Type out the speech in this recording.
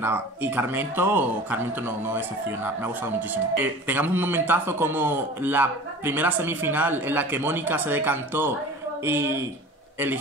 Y Karmento no decepciona, me ha gustado muchísimo. Tengamos un momentazo como la primera semifinal en la que Mónica se decantó y eligió.